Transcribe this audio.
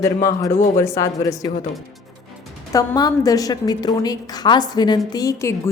હળવો વરસાદ વરસ્યો હતો. તમામ દર્શક મિત્રોને ખાસ વિનંતી કે.